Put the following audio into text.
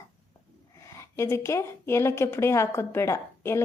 ಇದಕ್ಕೆ ಏಲಕ್ಕಿ ಪುಡಿ ಹಾಕೋದು ಬೇಡ.